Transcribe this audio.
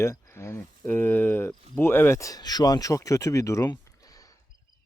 Yani Bu evet şu an çok kötü bir durum.